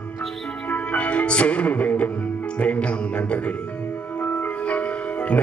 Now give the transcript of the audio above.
சோர்வு வேண்டும் வேண்டாம் நண்பர்களே.